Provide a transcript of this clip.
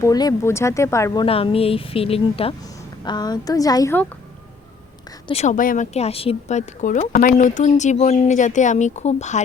বলে বোঝাতে পারবো না আমি এই ফিলিংটা। তো যাই হোক, তো সবাই আমাকে আশীর্বাদ করো আমার নতুন জীবনে যাতে আমি খুব ভালো।